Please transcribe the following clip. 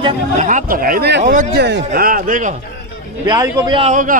हाथ तो भाई दे। हाँ देखो ब्याह को ब्याह होगा।